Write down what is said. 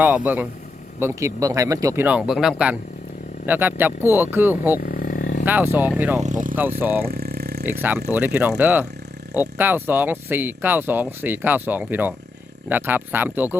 ก็เบิ่งคลิปเบิ่งให้มันจบพี่น้องเบิ่งน้ำกัน นะครับจับคู่ก็คือ692พี่น้อง692เลข3ตัวได้พี่น้องเด้อ692 492 492พี่น้องนะครับ3ตัวคือ